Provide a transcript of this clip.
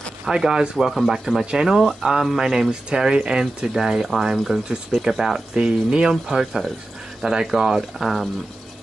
Hi guys, welcome back to my channel. My name is Terry and today I'm going to speak about the neon pothos that I got.